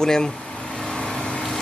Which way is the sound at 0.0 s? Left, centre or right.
Centre.